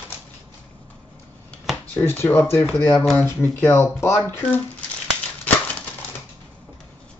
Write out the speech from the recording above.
Series 2 update for the Avalanche, Mikkel Boedker.